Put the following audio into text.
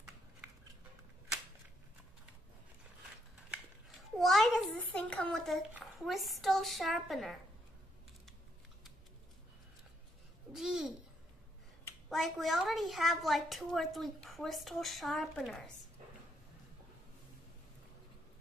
Why does this thing come with a crystal sharpener? Gee, like we already have like 2 or 3 crystal sharpeners.